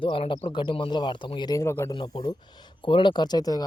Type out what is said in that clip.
అలాంటప్పుడు గడ్డి మందులు వాడతాము. ఈ రేంజ్లో గడ్డి ఉన్నప్పుడు కూలీల ఖర్చు అవుతుంది.